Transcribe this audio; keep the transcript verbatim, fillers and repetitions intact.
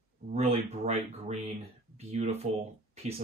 Really bright green, beautiful piece of